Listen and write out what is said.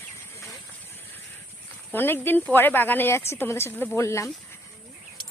অনেকদিন পরে বাগানে যাচ্ছি, তোমাদের সাথে তো বললাম।